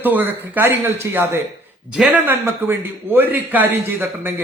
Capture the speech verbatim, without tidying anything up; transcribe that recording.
തുകക്ക് കാര്യങ്ങൾ ചെയ്യാതെ ജനനന്മക്ക് വേണ്ടി ഒരു കാര്യം ചെയ്തിട്ടുണ്ടെങ്കിൽ.